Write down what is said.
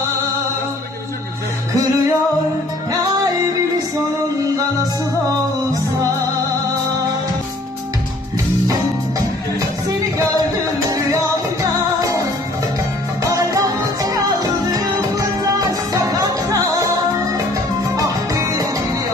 Kırıyor kalbimi sonunda nasıl olsa. Seni gördüm rüyamda, Arnavut kaldırımda sokakta. Ah bir.